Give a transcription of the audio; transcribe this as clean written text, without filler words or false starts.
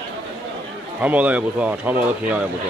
长毛的也不错啊，长毛的品相也不错。